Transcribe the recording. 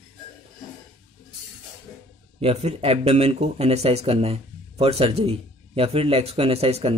या फिर एब्डोमेन को एनेस्थाइज करना है फॉर सर्जरी, या फिर लेग्स को एनेस्थाइज करना।